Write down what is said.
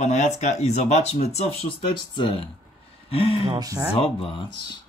Pana Jacka i zobaczmy, co w szósteczce. Proszę. Zobacz.